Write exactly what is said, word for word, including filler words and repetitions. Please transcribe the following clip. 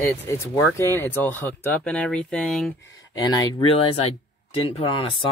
It's, it's working. It's all hooked up and everything. And I realized I didn't put on a song.